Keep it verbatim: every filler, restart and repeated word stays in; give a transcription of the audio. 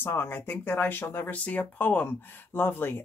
Song. I think that I shall never see a poem lovely.